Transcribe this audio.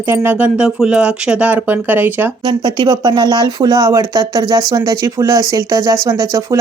त्यांना गंध, फुलं, अक्षदा अर्पण करायच्या. गणपती बाप्पांना लाल फुलं आवडतात, तर जास्वंदाची फुलं असेल तर जास्वंदाचं फुल.